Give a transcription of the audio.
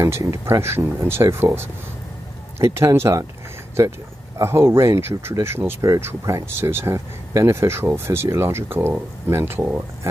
Depression and so forth. It turns out that a whole range of traditional spiritual practices have beneficial physiological, mental,